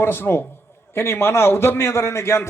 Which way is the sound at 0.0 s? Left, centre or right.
Left.